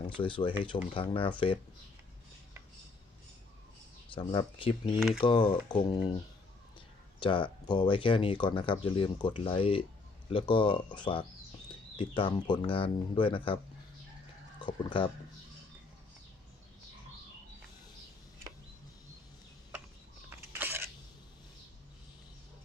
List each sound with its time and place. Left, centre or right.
0.2 s speech: left
4.1 s speech: left
14.6 s speech: left
20.3 s a sound: centre